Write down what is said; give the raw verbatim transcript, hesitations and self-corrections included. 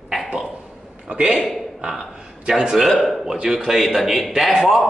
Apple。OK，啊，这样子我就可以等于 therefore。